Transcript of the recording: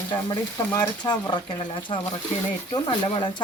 നമ്മുടെ ഇഷ്ടംമാരെ ചവറൊക്കെ ഉണ്ടല്ലോ, ആ ചവറൊക്കെയാണ് ഏറ്റവും നല്ല വളം.